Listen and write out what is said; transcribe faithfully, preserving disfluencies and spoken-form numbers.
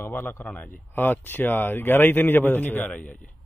वाला कराना है जी। अच्छा, गहराई इतनी जबरदस्त। इतनी गहराई है जी।